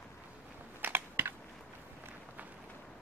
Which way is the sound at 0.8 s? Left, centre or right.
Right.